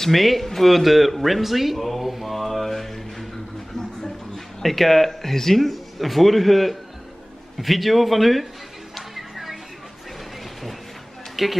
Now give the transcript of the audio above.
Mee voor de Rimsey. Oh my. Ik heb gezien, de vorige video van u. Kijk.